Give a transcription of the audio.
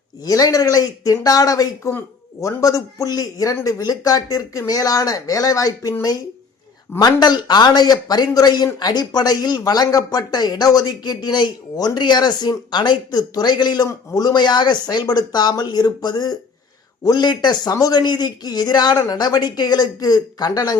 இளைஞர்களை திண்டாட வைக்கும் 9.2 விழுக்காட்டிற்கு மேலான வேலைவாய்ப்பின்மை, மண்டல் ஆணைய பரிந்துரையின் அடிப்படையில் வழங்கப்பட்ட இடஒதுக்கீட்டினை ஒன்றிய அரசின் அனைத்து துறைகளிலும் முழுமையாக செயல்படுத்தாமல் இருப்பது உள்ளிட்ட சமூக நீதிக்கு எதிரான நடவடிக்கைகளுக்கு கண்டனங்கள்.